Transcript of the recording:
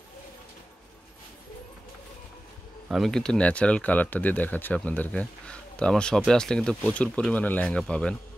আমি কিন্তু ন্যাচারাল কালারটা দিয়ে দেখাচ্ছি আপনাদেরকে। তো আমার শপে আসলে কিন্তু প্রচুর পরিমাণে লেহেঙ্গা পাবেন।